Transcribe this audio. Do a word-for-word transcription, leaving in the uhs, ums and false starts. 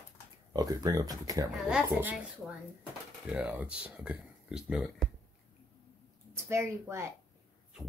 Okay, bring it up to the camera a little Now that's a closer. nice one. Yeah, it's okay. Just a minute. It's very wet. It's